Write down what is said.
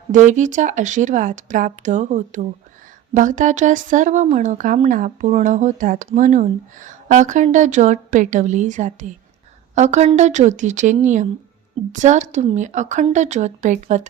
देवीचा आशीर्वाद प्राप्त होतो. भक्ताच्या सर्व मनोकामना पूर्ण होतात, म्हणून अखंड ज्योत पेटवली जाते. अखंड ज्योतीचे नियम. जर तुम्ही अखंड ज्योत पेटवत